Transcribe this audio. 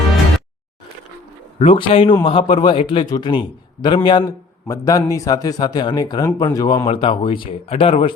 લોકશાહીનું મહાપર્વ એટલે ચૂંટણી દરમિયાન મતદાનની સાથે સાથે અનેક રંગ પણ જોવા મળતા હોય છે. 18 વર્ષ.